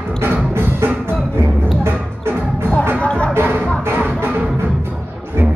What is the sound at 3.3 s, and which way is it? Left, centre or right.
Music, right.